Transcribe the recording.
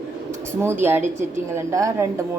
Smoothie அடிச்சிட்டிங்களா 2-3.